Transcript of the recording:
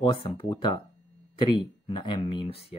8 puta 3 na m minus 1.